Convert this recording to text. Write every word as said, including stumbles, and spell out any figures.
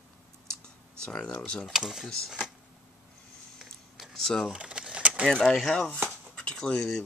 Sorry, that was out of focus. So, and I have particularly